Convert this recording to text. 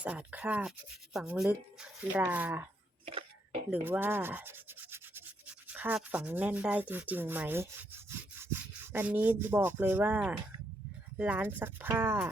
สะอาดคราบฝังลึกรา หรือว่า คราบฝังแน่นได้จริงๆไหม อันนี้บอกเลยว่า ร้านซักผ้า